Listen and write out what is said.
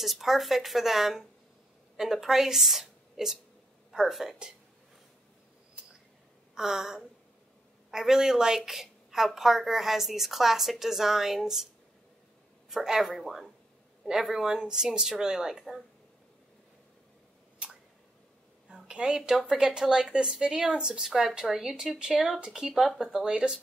Is perfect for them, and the price is perfect. I really like how Parker has these classic designs for everyone, and everyone seems to really like them. Okay, don't forget to like this video and subscribe to our YouTube channel to keep up with the latest.